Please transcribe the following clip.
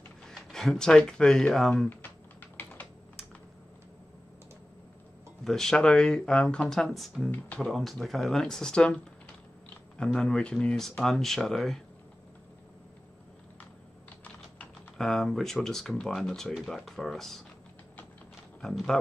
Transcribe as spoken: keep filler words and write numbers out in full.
Take the um, the shadow um, contents and put it onto the Kali Linux system, and then we can use unshadow, um, which will just combine the two back for us. And that